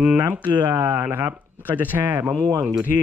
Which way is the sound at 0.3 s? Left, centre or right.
Right.